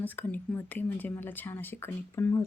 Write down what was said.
कणिक मळते, म्हणजे मला छान अशी कणिक पण मळता.